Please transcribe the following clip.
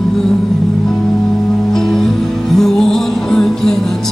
Who on earth can I